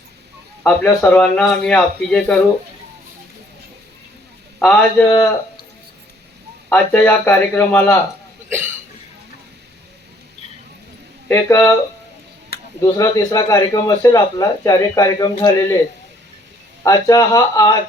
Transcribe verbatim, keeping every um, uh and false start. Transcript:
आपल्या सर्वांना मी आपकीजे करू. आज आजच्या या कार्यक्रमाला एक दुसरा तिसरा कार्यक्रम असेल आपला, चार एक कार्यक्रम झालेले आहेत. आजचा हा आज.